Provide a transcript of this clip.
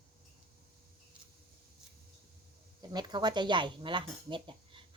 เม็ดเขาก็จะใหญ่เห็นไหมล่ะเม็ดเนี่ย